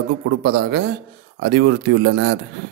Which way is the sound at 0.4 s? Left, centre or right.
Right.